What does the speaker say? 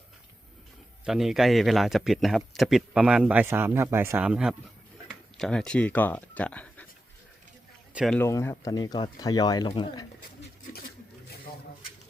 ตอนนี้ใกล้เวลาจะปิดนะครับ จะปิดประมาณบ่าย 3นะครับบ่าย 3นะครับ เจ้าหน้าที่ก็จะ เชิญลงนะครับ ตอนนี้ก็ทยอยลงแล้ว